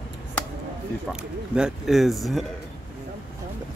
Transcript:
FIFA. That is.